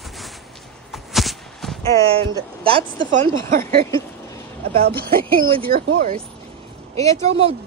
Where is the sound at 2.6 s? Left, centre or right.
Centre.